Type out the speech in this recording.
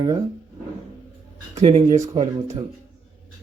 Cleaning చేసుకోవాలి మొత్తం.